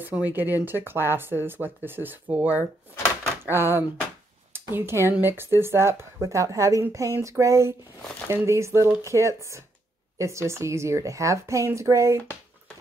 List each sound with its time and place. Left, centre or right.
0.0 s a woman's voice: right